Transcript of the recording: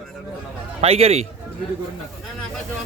পাইকারি।